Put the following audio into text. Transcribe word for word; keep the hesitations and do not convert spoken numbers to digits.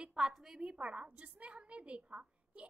Pathway भी पढ़ा, जिसमें हमने देखा कि।